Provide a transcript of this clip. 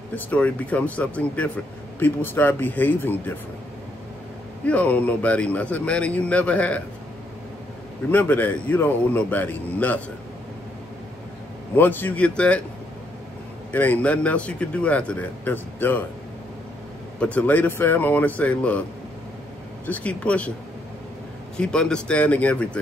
This story becomes something different. People start behaving different. You don't owe nobody nothing, man, and you never have. Remember that. You don't owe nobody nothing. Once you get that, it ain't nothing else you can do after that. That's done. But to later, fam, I want to say, look, just keep pushing. Keep understanding everything.